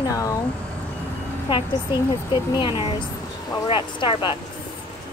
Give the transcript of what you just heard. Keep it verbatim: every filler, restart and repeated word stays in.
Practicing his good manners while we're at Starbucks.